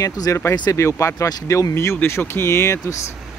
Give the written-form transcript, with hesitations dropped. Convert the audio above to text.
500 euros pra receber. O patrão acho que deu 1.000, deixou 500.